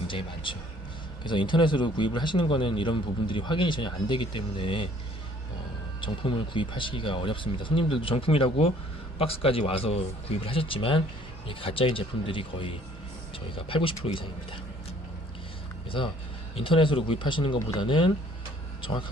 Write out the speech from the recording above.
굉장히 많죠. 그래서 인터넷으로 구입을 하시는 거는 이런 부분들이 확인이 전혀 안 되기 때문에 정품을 구입하시기가 어렵습니다. 손님들도 정품이라고 박스까지 와서 구입을 하셨지만 이렇게 가짜인 제품들이 거의 저희가 8, 90% 이상입니다. 그래서 인터넷으로 구입하시는 것보다는 정확하게.